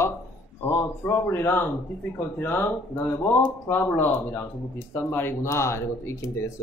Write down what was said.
Trouble이랑 difficulty랑 그 다음에 뭐 problem이랑 전부 비슷한 말이구나 이런 것도 익히면 되겠어요.